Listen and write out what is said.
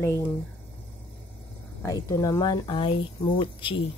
Plain. Ay, ito naman ay mochi.